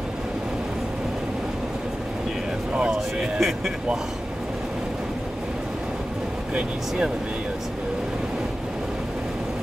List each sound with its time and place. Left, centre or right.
2.7 s speech: centre
3.3 s speech: centre